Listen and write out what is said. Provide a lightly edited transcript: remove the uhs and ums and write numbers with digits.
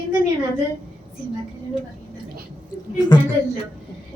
തന്നെയാണ്. അത് സിനിമാക്കാരാണ് പറയുന്നത്, ഞാനല്ലോ.